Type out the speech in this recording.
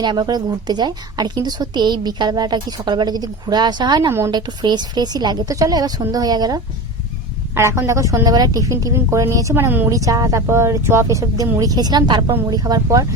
একবার করে ঘুরতে যায়। আর কিন্তু সত্যি এই বিকালবেলাটা কি সকালবেলা যদি ঘুরে আসা হয় না, মনটা একটু ফ্রেশ ফ্রেশই লাগে। তো চলো এবার সন্ধ্যা হয়ে গেল। আর এখন দেখো সন্ধ্যাবেলা টিফিন টিফিন করে নিয়েছি, মানে মুড়ি চা তারপর চপ এসব দিয়ে মুড়ি খেয়েছিলাম। তারপর মুড়ি খাবার পর।